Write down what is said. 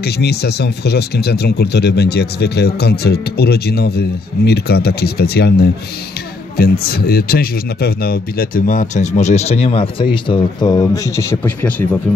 Jakieś miejsca są w Chorzowskim Centrum Kultury, będzie jak zwykle koncert urodzinowy Mirka, taki specjalny. Więc część już na pewno bilety ma, część może jeszcze nie ma, a chce iść, to musicie się pośpieszyć, bo wiem,